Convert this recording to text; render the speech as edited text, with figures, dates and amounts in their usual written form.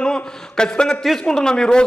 ఖచ్చితంగా తీసుకుంటున్నాం ఈరోజు.